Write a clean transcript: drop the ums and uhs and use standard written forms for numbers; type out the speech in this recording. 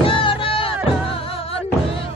떨어졌네.